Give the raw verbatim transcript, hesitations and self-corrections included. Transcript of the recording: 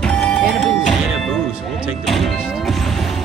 And a boost. And a boost. We'll take the boost.